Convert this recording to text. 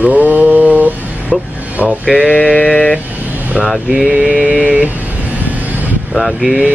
Hup. Oke. Lagi. Lagi.